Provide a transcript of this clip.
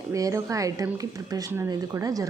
వేరొక ఐటెంకి ప్రిపరేషన్ అనేది కూడా జరుగుతుంది.